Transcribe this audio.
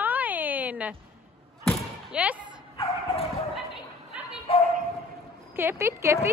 Nine. Yes. Kepit, kepit.